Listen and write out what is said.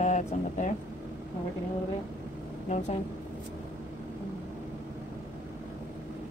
Add some up there. I'll work it in a little bit. You know what I'm saying?